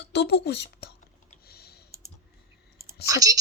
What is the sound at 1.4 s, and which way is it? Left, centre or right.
Typing, left.